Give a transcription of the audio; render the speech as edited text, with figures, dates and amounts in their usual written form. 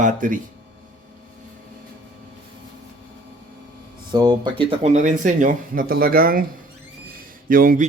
Battery. So, pakita ko na rin sa inyo na talagang yung